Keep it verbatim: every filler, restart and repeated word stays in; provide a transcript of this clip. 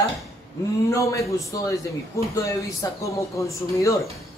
No me gustó desde mi punto de vista como consumidor.